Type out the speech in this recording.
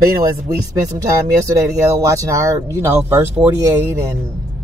But anyways, we spent some time yesterday together watching our, you know, First 48 and